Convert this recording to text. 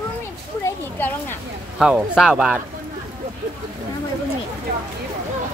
ผู้ใดถีบกันบ้างน่ะ เท่า 20 บาท เอาไปเบิ่งนี่